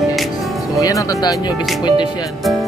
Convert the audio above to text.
Guys. So yan ang tandaan nyo, basic pointers yan.